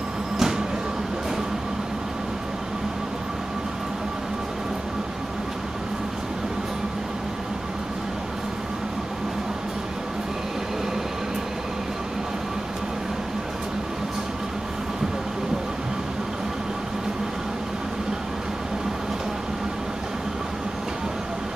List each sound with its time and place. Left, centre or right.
0.4 s train: centre